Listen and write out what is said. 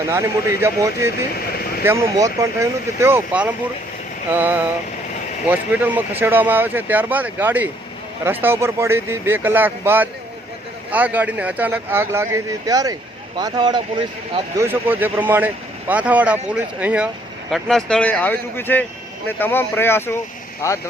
નાની મોટી ઈજા પહોંચી હતી, તેમનું મોત પણ થયું હતું. તેઓ પાલનપુર હોસ્પિટલમાં ખસેડવામાં આવે છે. ત્યારબાદ ગાડી રસ્તા ઉપર પડી હતી. 2 કલાક બાદ આ ગાડીને અચાનક આગ લાગી હતી, ત્યારે પાંથાવાડા પોલીસ, આપ જોઈ શકો જે પ્રમાણે પાંથાવાડા પોલીસ અહીંયા ઘટના સ્થળે આવી ચૂકી છે અને તમામ પ્રયાસો હાથ.